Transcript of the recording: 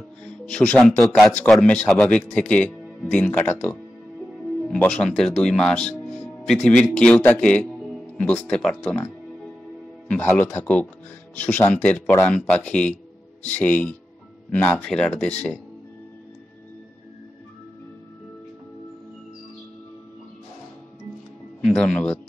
সুশান্ত কাজকর্মে স্বাভাবিক থেকে দিন কাটাত। বসন্তের 2 মাস পৃথিবীর কেউ তাকে বুঝতে পারত না। ভালো থাকুক সুশান্তের পরাণ পাখি সেই না ফেরার দেশে। ধন্যবাদ।